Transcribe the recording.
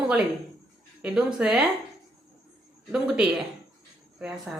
கோழி ஏ டூம்ஸு டூம்குட்டி பேச.